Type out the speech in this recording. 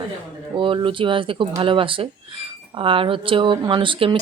ও লুচি ভাজতে খুব ভালোবাসে। আর হচ্ছে ও মানুষকে এমনি।